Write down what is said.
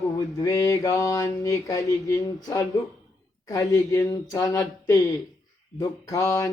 ఉద్వేగాన్ని కలిగించనట్టి దుఃఖాన్ని.